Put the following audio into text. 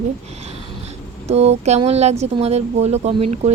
তো কেমন লাগছে তোমাদের বলো কমেন্ট করে।